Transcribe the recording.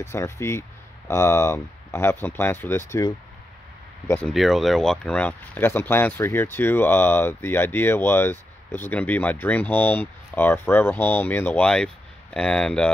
600 feet. I have some plans for this too. Got some deer over there walking around. I got some plans for here too. The idea was this was going to be my dream home, our forever home, me and the wife. And